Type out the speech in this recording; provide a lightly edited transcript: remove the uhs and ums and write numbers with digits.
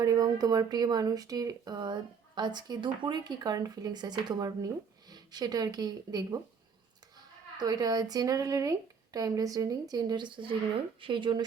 এবং তোমার প্রিয় মানুষটির আজকে দুপুরে কি কারেন্ট ফিলিংস আছে তোমার নিয়ে, সেটা আর কি দেখব। তো এটা general reading, timeless reading, gender specific নয়, সেই জন্য।